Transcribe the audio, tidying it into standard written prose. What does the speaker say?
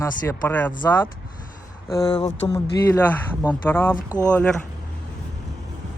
У нас є перед-зад в автомобіля, бампера в колір.